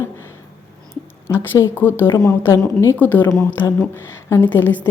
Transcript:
అక్షయ్కు దూరం అవుతాను, నీకు దూరం అవుతాను అని తెలిస్తే.